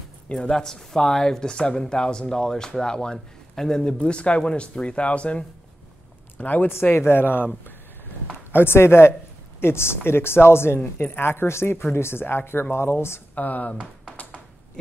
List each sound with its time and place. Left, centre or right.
0.3 s speech: centre
6.3 s speech: left
6.7 s speech: left
10.8 s speech: left
13.3 s speech: left